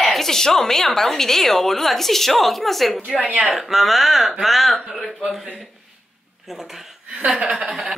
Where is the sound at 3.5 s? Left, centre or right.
Centre.